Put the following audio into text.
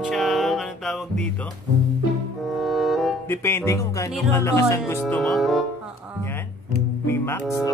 Siyang, ano tawag dito? Depende kung gaano kalakas ang gusto mo. Oo. Yan. May max.